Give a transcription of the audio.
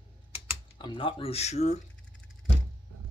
I'm not real sure.